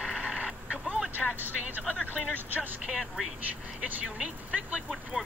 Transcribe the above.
Kaboom attacks stains other cleaners just can't reach. Its unique thick liquid formula.